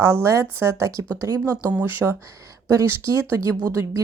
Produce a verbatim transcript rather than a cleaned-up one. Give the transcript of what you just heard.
Але це так і потрібно, тому що пиріжки тоді будуть більш.